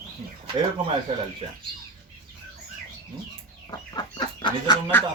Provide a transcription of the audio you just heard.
এরকম এসে লাগছে। নিজের উন্নত।